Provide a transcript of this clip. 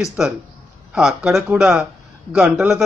ఇస్తారు. అక్కడ కూడా గంటల.